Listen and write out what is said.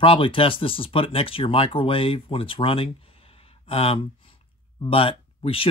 Probably test this is put it next to your microwave when it's running. But we should.